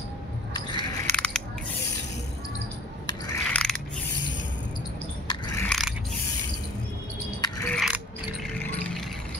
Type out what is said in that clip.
(no speech)